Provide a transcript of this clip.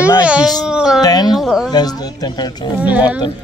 Night is 10, that's the temperature of the water.